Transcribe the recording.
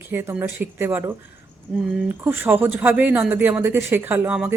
তোমরা শিখতে পারো। খুব সহজভাবেই নন্দাদি আমাদেরকে শেখালো, আমাকে।